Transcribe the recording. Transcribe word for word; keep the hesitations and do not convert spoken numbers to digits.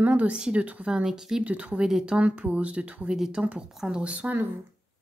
Demande aussi de trouver un équilibre, de trouver des temps de pause, de trouver des temps pour prendre soin de vous.